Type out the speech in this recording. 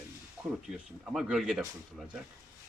Kurutuyorsun ama gölgede kurutulacak.